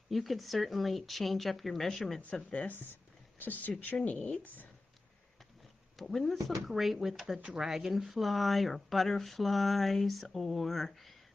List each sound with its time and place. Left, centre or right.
0.1 s speech: centre
3.3 s speech: left
4.1 s a woman's voice: left
5.9 s speech: centre